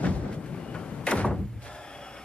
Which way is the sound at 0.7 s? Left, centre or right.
Left.